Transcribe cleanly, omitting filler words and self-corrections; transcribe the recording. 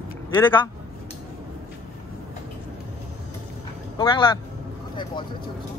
Đi đi con. Cố gắng lên. Có thể bỏ giữa chừng.